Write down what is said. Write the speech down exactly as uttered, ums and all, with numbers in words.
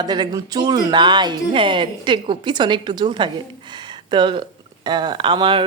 একদম চুল নাই, হ্যাঁ, পিছনে একটু চুল থাকে। তো আমার।